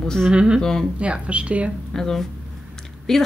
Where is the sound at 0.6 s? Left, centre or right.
Centre.